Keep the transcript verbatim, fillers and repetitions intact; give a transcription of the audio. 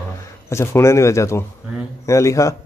अच्छा, फोने दी वजह तू। हैं लिखा।